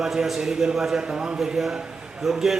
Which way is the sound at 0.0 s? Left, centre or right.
Centre.